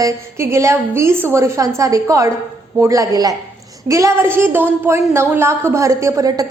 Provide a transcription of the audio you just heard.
की गेल्या 20 वर्षांचा रेकॉर्ड मोडला गेलाय. गेल्या वर्षी 2.9 लाख भारतीय पर्यटक.